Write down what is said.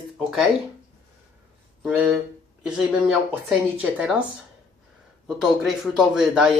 Ok. Jeżeli bym miał ocenić je teraz, no to grejpfrutowy daje